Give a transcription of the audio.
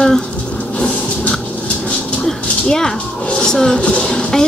Yeah, so I